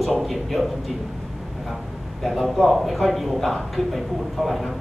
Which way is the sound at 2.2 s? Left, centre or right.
Centre.